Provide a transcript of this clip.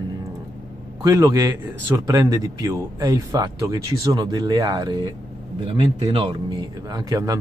Quello che sorprende di più è il fatto che ci sono delle aree veramente enormi, anche andando